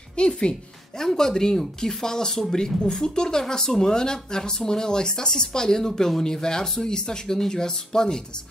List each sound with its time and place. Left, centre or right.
0.1 s a woman's voice: left